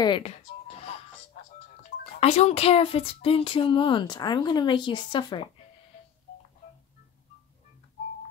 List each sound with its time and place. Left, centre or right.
0.0 s speech: centre
2.1 s speech: left